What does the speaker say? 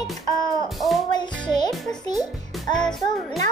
Oval shape, see. So now.